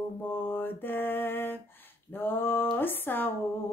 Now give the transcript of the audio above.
Mọdẹ, ne Osa o.